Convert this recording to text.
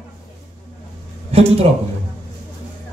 해주더라고요.